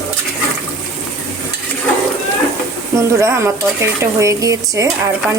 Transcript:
বন্ধুরা, আমার তরকারিটা হয়ে গিয়েছে, আর পানি।